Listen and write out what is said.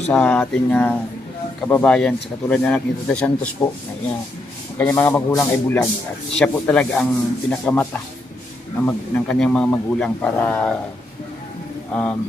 Sa ating kababayan, sa katulad ng anak ni Tatay Santos po, ang kanyang mga magulang ay bulag at siya po talaga ang pinakamata ng kanyang mga magulang para